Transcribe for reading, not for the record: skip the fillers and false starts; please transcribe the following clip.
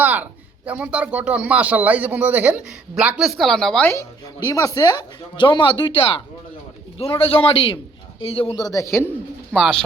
তেমন তার গঠন মাশাল্লাহ। এই যে বন্ধুরা দেখেন, ব্ল্যাকলেস কালার না ভাই, ডিম আছে জমা দুইটা, দুটোটা জমা ডিম। এই যে বন্ধুরা দেখেন মাশাল্লাহ।